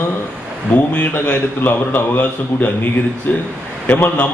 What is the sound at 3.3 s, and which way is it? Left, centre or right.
Speech, left.